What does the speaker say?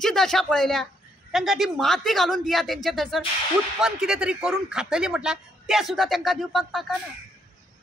दशा पळयल्या, तांकां ती माती घालून दिया, तेंचे थंयसर उत्पन्न कितें तरी करून खातली म्हटल्यार तें सुद्दां तांकां दिवपाक ताका ना.